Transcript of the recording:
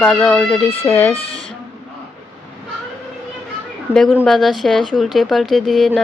ভাজা অলরেডি শেষ। বেগুন ভাজা শেষ, উল্টে পাল্টে দিয়ে।